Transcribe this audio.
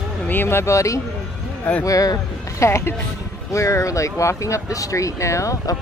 Me and my buddy, we're like walking up the street now, up